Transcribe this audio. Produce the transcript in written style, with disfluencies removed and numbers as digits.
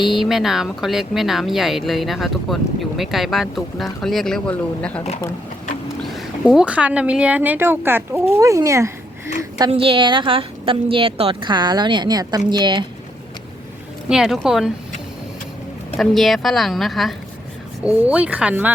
นี่แม่น้ำเขาเรียกแม่น้ำใหญ่เลยนะคะ ทุกคนอยู่ไม่ไกลบ้านตุกนะเขาเรียก River Lune นะคะ ทุกคน อู้คันนะมิเลีย needle กัดอุ้ยเนี่ย ตำแยนะคะตำแยตอดขาแล้วเนี่ยเนี่ยตำแย เนี่ยทุกคน ตำแยฝรั่งนะคะ โอ้ยคันมาก